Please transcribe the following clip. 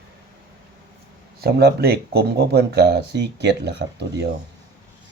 สำหรับเลขกลมของเพิ่นก็47ล่ะครับ ตัวเดียว